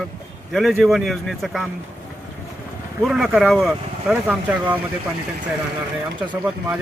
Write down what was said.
जलजीवन योजनेचं काम पूर्ण करावं, तरच आमच्या गावामध्ये पाणी टंचाई राहणार नाही. आमच्यासोबत माझे.